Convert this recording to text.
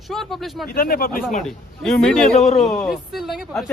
Sure, publish ಮಾಡಿ. ಇದನ್ನೇ publish ಮಾಡಿ ನೀವು ಮೀಡಿಯಾದವರು. ಮಿಸ್ ಇಲ್ದಂಗೆ.